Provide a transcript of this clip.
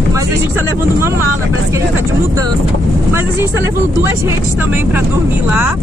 Mas a gente tá levando uma mala, parece que a gente tá de mudança. Mas a gente tá levando duas redes também pra dormir lá.